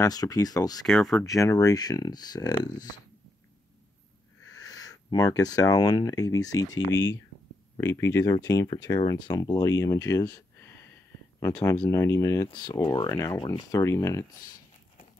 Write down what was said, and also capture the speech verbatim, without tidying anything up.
Masterpiece that will scare for generations, says Marcus Allen, A B C T V, rated P G thirteen for terror and some bloody images. Run times ninety minutes or an hour and thirty minutes.